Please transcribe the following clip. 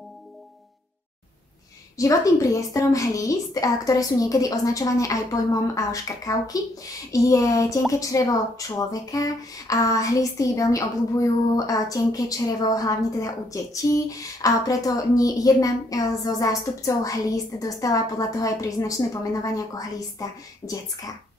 Životným priestorom hlíst, ktoré sú niekedy označované aj pojmom škrkavky, je tenké črevo človeka. A hlísty veľmi obľúbujú tenké črevo, hlavne teda u detí, a preto jedna zo zástupcov hlíst dostala podľa toho aj príznačné pomenovanie ako hlísta detská.